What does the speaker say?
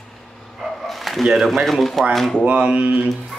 Về được mấy cái mũi khoan của.